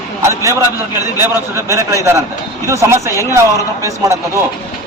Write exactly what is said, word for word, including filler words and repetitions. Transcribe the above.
ಅದಕ್ಕೆ labour officer ಕೇಳಿದ್ವಿ, labour officer ಬೇರೆ ಕಡೆ ಇದ್ದಾರಂತೆ. ಇದು ಸಮಸ್ಯೆ. ಹೆಂಗ್ ನಾವು ಅವ್ರ ಹತ್ರ ಫೇಸ್ ಮಾಡೋಂಥದ್ದು?